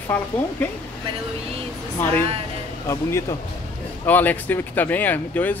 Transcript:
Fala com quem? Maria Luísa, Maria. Sara. Ah, bonito. O Alex esteve aqui também, deu.